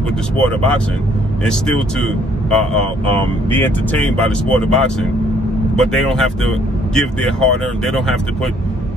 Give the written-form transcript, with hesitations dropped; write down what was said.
With the sport of boxing and still to be entertained by the sport of boxing, but they don't have to give their hard-earned, they don't have to put